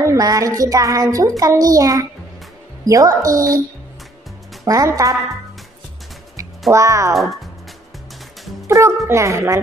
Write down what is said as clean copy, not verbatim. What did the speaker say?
Mari kita hancurkan dia. Yoi. Mantap. Wow. Bruk. Nah, mantap.